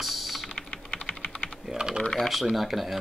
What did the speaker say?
Yeah, we're actually not going to end.